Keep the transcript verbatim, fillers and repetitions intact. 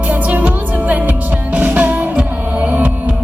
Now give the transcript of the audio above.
อยากจะรู้จะเป็นอย่างฉันบ้างไหม